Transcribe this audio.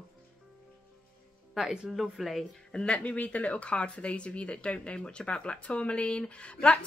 That is lovely. And let me read the little card for those of you that don't know much about black tourmaline. Black